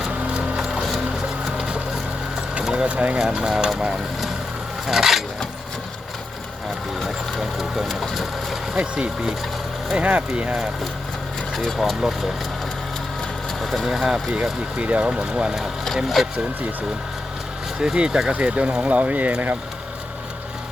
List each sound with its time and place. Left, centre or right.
0.0 s a sound: centre
1.5 s boat: centre
2.7 s speech: right
3.2 s speech: centre
4.9 s a sound: centre
7.0 s speech: centre
8.1 s crushing: centre
8.7 s speech: centre
9.9 s speech: right
11.5 s speech: centre
13.6 s speech: centre
14.8 s speech: right
16.2 s speech: centre
17.7 s speech: centre